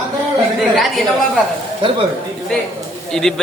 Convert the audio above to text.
இது.